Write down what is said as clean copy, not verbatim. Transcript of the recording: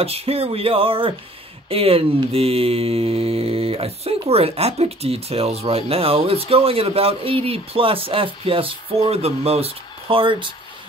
Here we are in the, I think we're at epic details right now. It's going at about 80 plus FPS for the most part.